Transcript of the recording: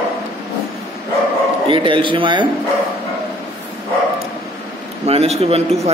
8 LCM आया, minus के 125।